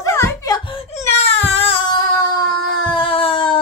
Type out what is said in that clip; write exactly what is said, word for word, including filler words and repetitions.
I feel. No!